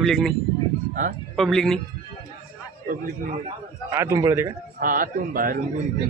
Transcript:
पब्लिकनी? हा. पब्लिकनी. पब्लिक. आतून पळते का? हा, आतून बाहेरून दोन्ही पण.